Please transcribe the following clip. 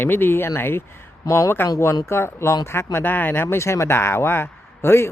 ไม่ดีอันไหนมองว่ากังวลก็ลองทักมาได้นะครับ ไม่ใช่มาด่าว่า เฮ้ย